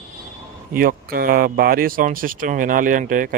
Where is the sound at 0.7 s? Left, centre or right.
Right.